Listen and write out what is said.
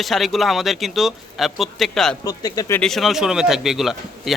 শাড়িগুলো আমাদের কিন্তু প্রত্যেকটা ট্রেডিশনাল শোরুমে থাকবে এগুলা। এই।